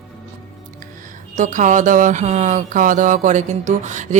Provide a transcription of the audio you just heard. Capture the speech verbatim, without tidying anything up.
তো খাওয়া দাওয়া খাওয়া দাওয়া করে কিন্তু।